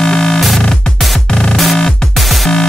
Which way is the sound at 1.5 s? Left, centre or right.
Centre.